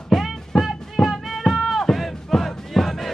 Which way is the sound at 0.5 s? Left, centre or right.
Centre.